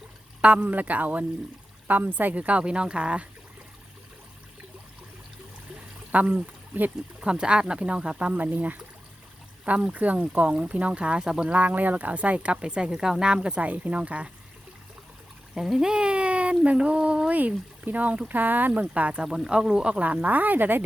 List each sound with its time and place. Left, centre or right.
0.4 s speech: right
6.1 s speech: right
7.2 s speech: centre
11.5 s speech: right
15.5 s speech: centre
17.3 s speech: right
19.2 s speech: centre
20.2 s speech: right